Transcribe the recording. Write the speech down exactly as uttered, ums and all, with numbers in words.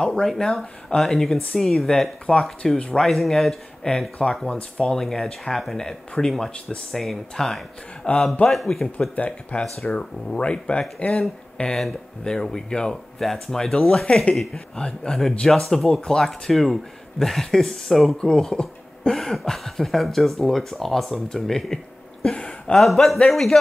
Right now, uh, and you can see that clock two's rising edge and clock one's falling edge happen at pretty much the same time. Uh, but we can put that capacitor right back in, and there we go. That's my delay. An adjustable clock two. That is so cool. That just looks awesome to me. Uh, but there we go.